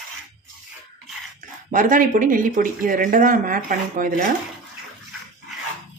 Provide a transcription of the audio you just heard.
மருதாணி பொடி, நெல்லி பொடி, இதை ரெண்டை தான் நம்ம ஆட் பண்ணியிருக்கோம் இதில்.